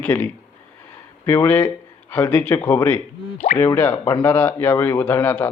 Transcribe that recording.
केली. पिवळे हळदीचे खोबरे, रेवड्या, भंडारा यावेळी उधळण्यात आला.